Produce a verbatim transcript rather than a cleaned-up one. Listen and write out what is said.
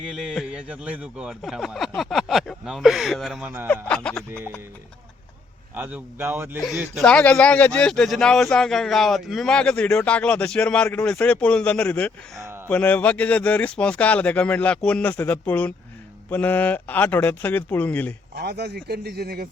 गेले याच्यात लय दुःख वाटतं आम्हाला. नवनाथ केदार म्हणा, आमचे ते अजून गावातले ज्येष्ठ. सांगा सांगा, ज्येष्ठाची नावं सांगा गावात. मी मागच व्हिडिओ टाकला होता, शेअर मार्केटमध्ये सगळे पळून जाणार इथं. पण बाकीच्या रिस्पॉन्स काय आला त्या कमेंटला, कोण नसते त्यात पळून, पण अं, आठवड्यात सगळेच पळून गेले. आज अशी कंडिशन आहे.